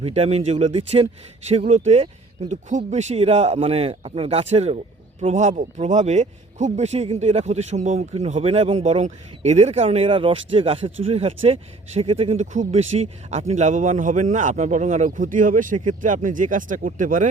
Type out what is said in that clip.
Vitamin যেগুলো দিচ্ছেন সেগুলোতে কিন্তু খুব বেশি এরা মানে আপনার গাছের প্রভাবে খুব বেশি কিন্তু এরা ক্ষতির সম্মুখীন হবে না, এবং বরং এদের কারণে এরা রস যে গাছের চুষে খাচ্ছে সেক্ষেত্রে কিন্তু খুব বেশি আপনি লাভবান হবেন না, আপনার বরং আরও ক্ষতি হবে। সেক্ষেত্রে আপনি যে কাজটা করতে পারেন।